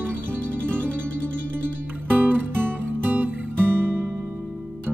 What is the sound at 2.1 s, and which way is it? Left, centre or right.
Music, right.